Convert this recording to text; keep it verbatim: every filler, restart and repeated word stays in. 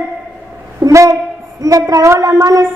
Le, le tragó la mano.